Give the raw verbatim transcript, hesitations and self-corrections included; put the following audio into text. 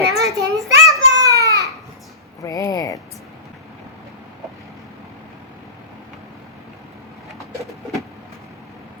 Number twenty-seven. Great.